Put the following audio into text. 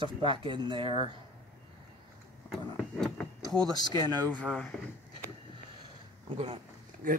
Stuff back in there. I'm gonna pull the skin over. I'm gonna get